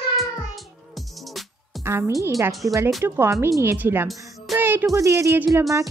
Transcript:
আমি রাত্রিবেলা একটু কমই নিয়েছিলাম, তো এইটুকু দিয়ে দিয়েছিল মা।